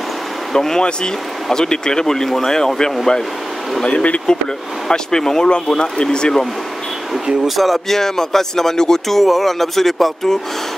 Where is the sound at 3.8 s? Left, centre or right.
Left.